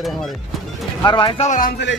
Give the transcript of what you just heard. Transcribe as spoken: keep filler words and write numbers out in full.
हमारे। अरे भाई साहब आराम से ले।